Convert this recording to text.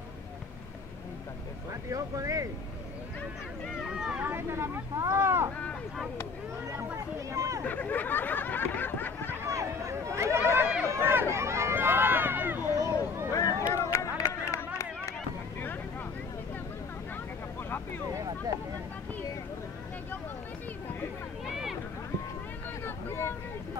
Mati, ojo de él. ¡De la mitad!